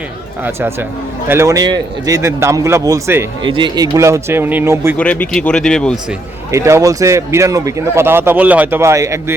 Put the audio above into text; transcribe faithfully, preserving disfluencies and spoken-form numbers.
আচ্ছা আচ্ছা, তাহলে উনি যে দামগুলা বলছে, এই যে এইগুলা হচ্ছে উনি নব্বই করে বিক্রি করে দিবে বলছে, এটাও বলছে বিরানব্বই, কিন্তু কথাবার্তা বললে হয়তো বা এক দুই।